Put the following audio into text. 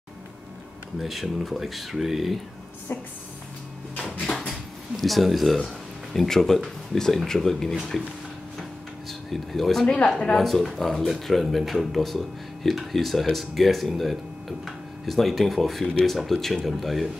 Measurement for X-ray. 6. This one is a introvert. This is an introvert guinea pig. He always Only lateral. Wants to, lateral and ventral dorsal. He has gas in the. He's not eating for a few days after change of diet.